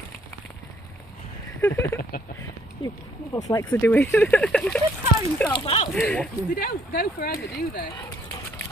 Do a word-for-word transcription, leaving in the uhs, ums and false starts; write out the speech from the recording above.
What's Lexa doing? He should tire himself out. They don't go forever, do they?